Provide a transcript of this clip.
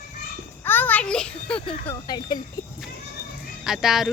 वाढले वाढले. आता आरू.